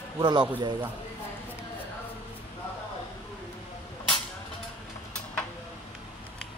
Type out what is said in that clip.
पूरा लॉक हो जाएगा।